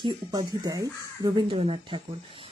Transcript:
কি উপাধি দেয় রবীন্দ্রনাথ ঠাকুর?